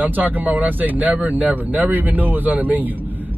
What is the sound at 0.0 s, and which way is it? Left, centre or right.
Speech, right.